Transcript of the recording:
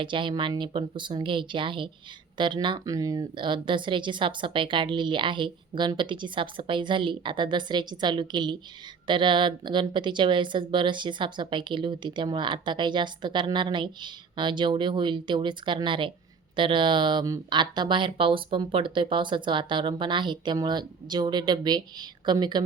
आहे, मांडणी पण पुसून घ्यायची आहे. तर ना दसऱ्याची साफसफाई काढलेली आहे. गणपतीची साफसफाई झाली, आता दसऱ्याची चालू केली. तर गणपतीच्या वेळेसच बरीचशी साफसफाई केली होती, त्यामुळं आता काही जास्त करणार नाही, जेवढे होईल तेवढेच करणार आहे. तर आता बाहेर पाऊस पण पडतोय, पावसाचं वातावरण पण आहे, त्यामुळं जेवढे डबे कमी कमी.